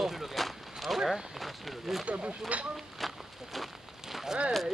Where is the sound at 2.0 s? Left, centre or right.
Right.